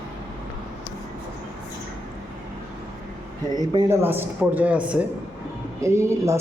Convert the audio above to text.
হ্যাঁ, এই পানিটা লাস্ট পর্যায়ে আছে। এই লাস্ট।